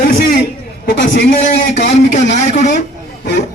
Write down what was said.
తెలిసి ఒక సింగరేణి కార్మిక నాయకుడు.